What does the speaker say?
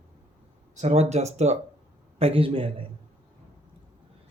सर्वात जास्त पॅकेज मिळालं आहे.